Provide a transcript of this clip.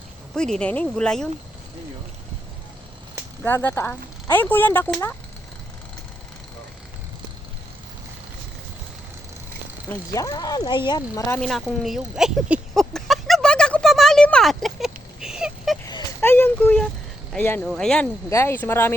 Pwede na ini, gulayon. Gagataan. Ayan, kuya, dakula. Ayan, ayan. Marami na akong niyog. Ay, niyog. Ano ba ako pamali-mali? Ayan, kuya. Ayan, oh. Ayan, guys. Marami.